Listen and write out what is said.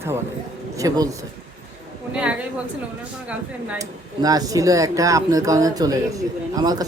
বলে সে বলছে। উনি আগেই বলছিল ওনার কোনো গার্লফ্রেন্ড নাই। না, ছিল একটা, আপনার কারণে চলে গেছে। আমার কাছে।